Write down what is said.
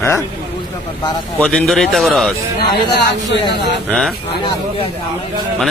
হ্যাঁ, কদিন ধরে ইতা করস? হ্যাঁ, মানে।